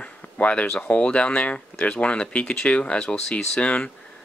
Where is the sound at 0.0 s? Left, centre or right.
Left.